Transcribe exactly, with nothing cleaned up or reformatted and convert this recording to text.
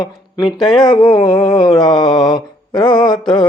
मितया गोळा रथ.